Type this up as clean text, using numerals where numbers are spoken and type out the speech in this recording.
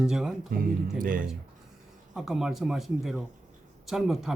진정한 통일이 되는 거죠. 아까 말씀하신 대로 잘못하면.